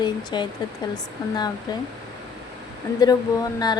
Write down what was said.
గురించి అయితే తెలుసుకుందాం ఫ్రెండ్స్. అందరూ బాగున్నారు?